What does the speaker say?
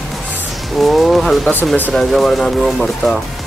वो हल्का सा मिस रह गया, वरना भी वो मरता।